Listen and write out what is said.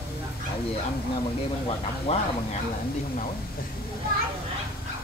Tại vì anh bằng đêm anh hoạt động quá là bằng ngày là anh đi không nổi.